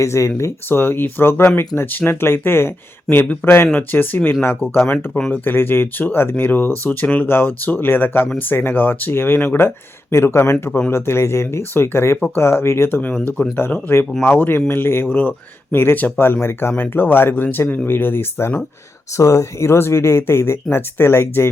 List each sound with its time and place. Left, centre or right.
0.0 s speech: left
3.7 s speech: left
10.7 s speech: centre
10.9 s speech: left
13.2 s speech: left
19.1 s speech: left